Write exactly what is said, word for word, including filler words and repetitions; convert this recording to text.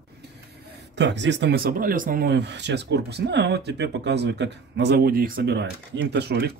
Так, здесь-то мы собрали основную часть корпуса. Ну, а вот теперь показываю, как на заводе их собирают. Им-то что, легко.